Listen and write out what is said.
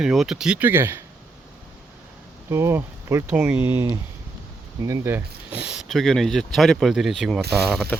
요쪽 뒤쪽에 또 벌통이 있는데 저기는 이제 자리벌들이 지금 왔다 갔다.